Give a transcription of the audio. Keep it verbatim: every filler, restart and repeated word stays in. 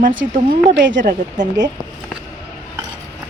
ಮನಸ್ಸಿಗೆ ತುಂಬ ಬೇಜಾರಾಗುತ್ತೆ ನನಗೆ.